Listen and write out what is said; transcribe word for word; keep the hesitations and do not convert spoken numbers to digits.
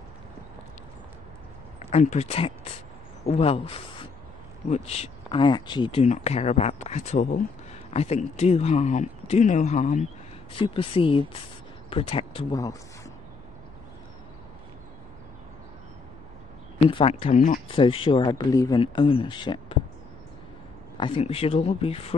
And protect wealth, which I actually do not care about at all. I think do harm, do no harm supersedes protect wealth. In fact, I'm not so sure I believe in ownership. I think we should all be free.